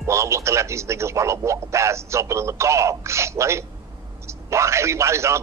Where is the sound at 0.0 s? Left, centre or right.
Right.